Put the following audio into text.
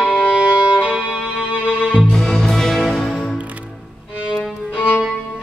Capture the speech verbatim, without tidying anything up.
(no speech)